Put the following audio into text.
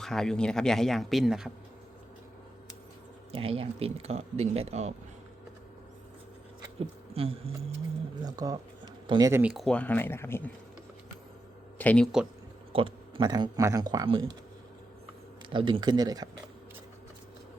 าวๆอยู่อย่างนี้นะครับ อย่าให้ยางปิ้นนะครับ อย่าให้ยางปิ้นก็ดึงแบตออก แล้วก็ตรงนี้จะมีขั้วข้างในนะครับ เห็น ใช้นิ้วกดกดมาทางขวามือ เราดึงขึ้นได้เลยครับ